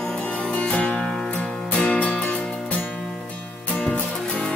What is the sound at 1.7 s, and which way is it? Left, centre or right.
Music, left.